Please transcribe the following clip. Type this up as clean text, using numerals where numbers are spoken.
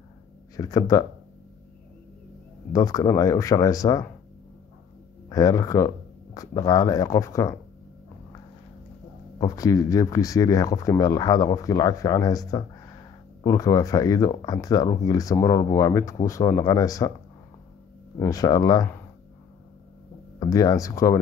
Shirkadda dadka dhan ayay u shaqeysaa, heerarka dhaqaale ee qofka, qofkii jeebkiisa yaryahay, qofkii meel laxaada, qofkii lacag fiican haysta. Dhulka waa faa'iido. Hantida dhulka gelisa mar walba waa mid kuu soo noqonaysa, insha Allah. Haddii aan si kooban.